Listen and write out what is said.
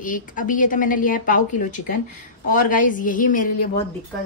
एक अभी ये तो मैंने लिया है पाव किलो चिकन। और गाइज यही मेरे लिए बहुत दिक्कत।